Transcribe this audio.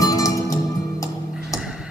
(no speech)